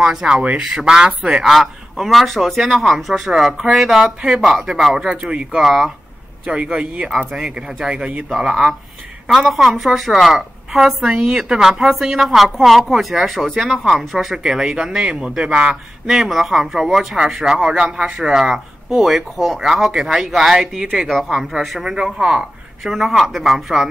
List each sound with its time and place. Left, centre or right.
0.0 s speech: centre
1.4 s speech: centre
5.1 s speech: centre
6.4 s speech: centre
7.1 s speech: centre
9.5 s speech: centre; by 15.8 s right
16.1 s speech: centre
17.6 s speech: centre